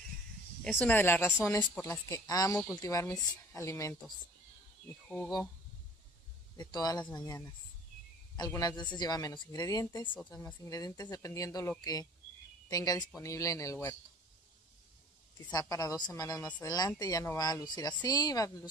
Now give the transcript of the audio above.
Es una de las razones por las que amo cultivar mis alimentos. Mi jugo de todas las mañanas. Algunas veces lleva menos ingredientes, otras más ingredientes, dependiendo lo que tenga disponible en el huerto. Quizá para 2 semanas más adelante ya no va a lucir así, va a lucir.